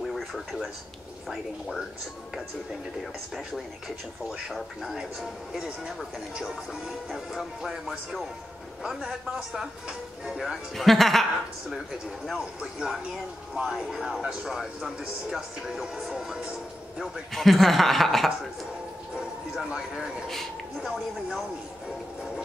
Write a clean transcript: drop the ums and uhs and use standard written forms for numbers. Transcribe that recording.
We refer to as fighting words. Gutsy thing to do, especially in a kitchen full of sharp knives. It has never been a joke for me. Come play at my school. I'm the headmaster. You're acting like an absolute idiot. No, but you're in my house. That's right. I'm disgusted at your performance. Your big problem is the truth. You don't like hearing it. You don't even know me.